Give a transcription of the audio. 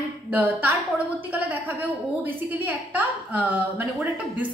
তার পরবর্তীকালে দেখাবে ও বেসিক্যালি একটা মানে ওর একটা।